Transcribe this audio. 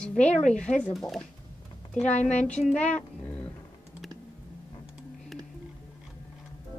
Very visible. Did I mention that? Yeah.